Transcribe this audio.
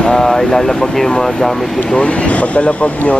Ilalapag nyo yung mga gamit nyo doon. Pagkalapag nyo,